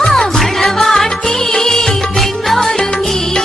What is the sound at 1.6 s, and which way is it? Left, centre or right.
Music of bollywood, centre.